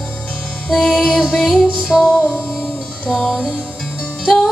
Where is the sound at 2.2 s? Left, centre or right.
Left.